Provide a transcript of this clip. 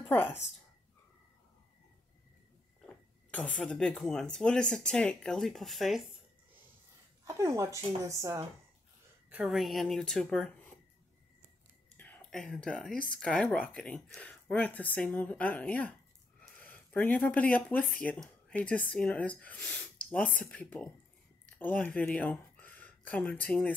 Depressed. Go for the big ones. What does it take? A leap of faith? I've been watching this Korean YouTuber, and he's skyrocketing. We're at the same level. Yeah. Bring everybody up with you. He just, you know, there's lots of people, a live video commenting. They